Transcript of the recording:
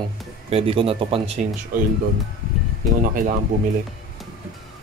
Pwede ko na to pan change oil doon. Hindi ko na kailangan bumili.